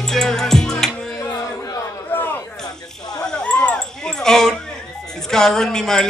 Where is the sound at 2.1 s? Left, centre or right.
Left.